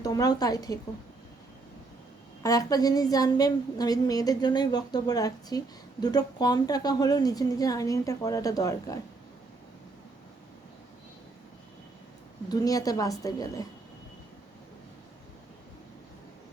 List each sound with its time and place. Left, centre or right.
0.0 s a woman's voice: centre
2.4 s a woman's voice: centre
12.5 s a woman's voice: centre